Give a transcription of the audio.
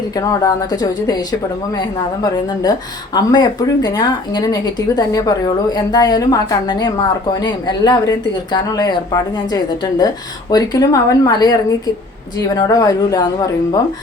ഇരിക്കണോടാന്നൊക്കെ ചോദിച്ച് ദേഷ്യപ്പെടുമ്പോൾ മേഘനാഥൻ പറയുന്നുണ്ട്, അമ്മ എപ്പോഴും ഇങ്ങനെ നെഗറ്റീവ് തന്നെ പറയുള്ളൂ. എന്തായാലും ആ കണ്ണനെയും മാർക്കോനെയും എല്ലാവരെയും തീർക്കാനുള്ള ഏർപ്പാട് ഞാൻ ചെയ്തിട്ടുണ്ട്. ഒരിക്കലും അവൻ മലയിറങ്ങി ജീവനോടെ വരൂല എന്ന് പറയുമ്പം.